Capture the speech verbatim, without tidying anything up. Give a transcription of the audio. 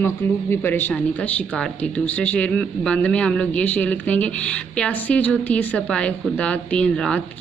मखलूक भी परेशानी का शिकार थी। दूसरे शेर बंद में हम लोग ये शेर लिखते हैं कि प्यासी जो थी सपाए खुदा तीन रात।